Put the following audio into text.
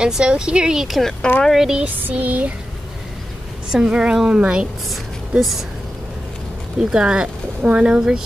And so here you can already see some varroa mites. We've got one over